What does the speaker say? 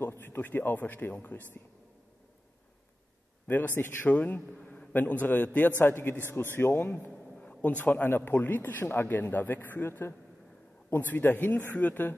durch die Auferstehung Christi. Wäre es nicht schön, wenn unsere derzeitige Diskussion uns von einer politischen Agenda wegführte, uns wieder hinführte